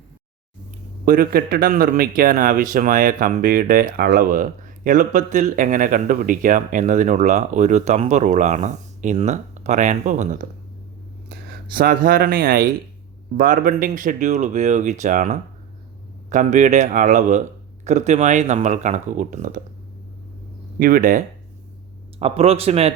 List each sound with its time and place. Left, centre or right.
1.0 s speech: right
20.7 s speech: right